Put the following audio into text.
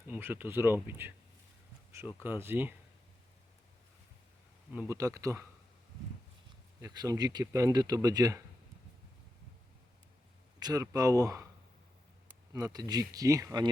Muszę to zrobić przy okazji. No bo tak to, jak są dzikie pędy, to będzie czerpało na te dziki, a nie.